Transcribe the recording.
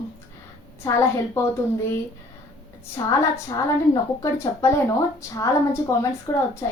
చాలా హెల్ప్ అవుతుంది. చాలా చాలా అంటే నేను ఒక్కొక్కటి చెప్పలేను, చాలా మంచి కామెంట్స్ కూడా వచ్చాయి.